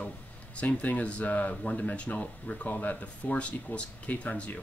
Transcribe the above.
same thing as one-dimensional. Recall that the force equals k times u.